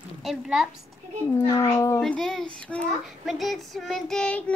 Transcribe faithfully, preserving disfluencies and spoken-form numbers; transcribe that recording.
En blomst. Nå. Men det, men det, men det er ikke.